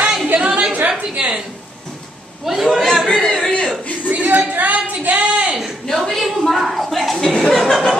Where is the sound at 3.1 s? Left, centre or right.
Left.